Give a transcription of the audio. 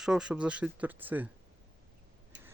Щоб зашити торці.